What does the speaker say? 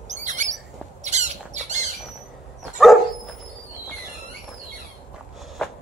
(no speech)